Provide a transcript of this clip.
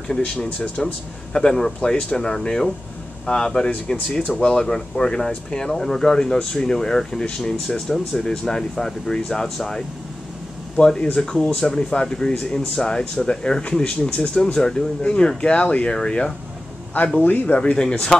Conditioning systems have been replaced and are new. But as you can see, it's a well-organized panel. And regarding those three new air conditioning systems, it is 95 degrees outside, but is a cool 75 degrees inside, so the air conditioning systems are doing their In your galley area, I believe everything is